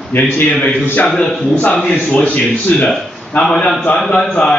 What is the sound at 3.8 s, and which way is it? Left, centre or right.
Speech, left.